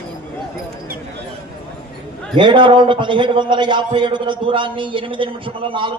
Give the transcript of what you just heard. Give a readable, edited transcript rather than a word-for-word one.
ఏడో రౌండ్ 1750 అడుగుల దూరాన్ని 8 నిమిషముల 4.